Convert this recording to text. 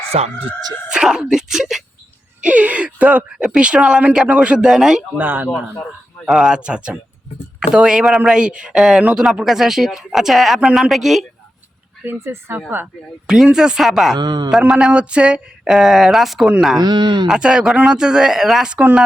চাপ দিচ্ছে। চাপ দিচ্ছে। তো পিস্টন আলামিন কি আপনাকে ওষুধ দেয় নাই? না না না। ও আচ্ছা আচ্ছা। তো এবার আমরা এই নতুন আপুর কাছে আসি। আচ্ছা, আপনার নামটা কি? প্রিন্সেস সাফা। প্রিন্সেস সাবা, তার মানে হচ্ছে রাজকন্যা। আচ্ছা, ঘটনা হচ্ছে যে রাজকন্যা।